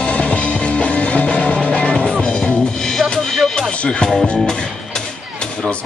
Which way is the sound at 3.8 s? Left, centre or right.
Left.